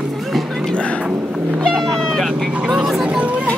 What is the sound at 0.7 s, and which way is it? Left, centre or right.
Music, centre.